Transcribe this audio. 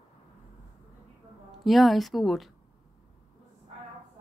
Ja, ist gut.